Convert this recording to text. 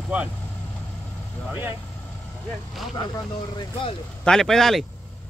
¿Cuál? Está bien. Está bien. No, pero cuando resbale. Dale, pues dale.